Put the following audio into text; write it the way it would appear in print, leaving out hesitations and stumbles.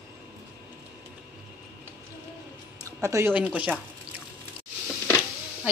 Patuyuin ko siya.